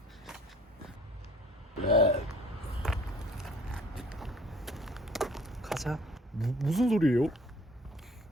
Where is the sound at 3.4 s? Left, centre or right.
Centre.